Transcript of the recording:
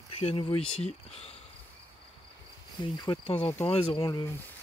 Puis à nouveau ici. Mais une fois de temps en temps, elles auront le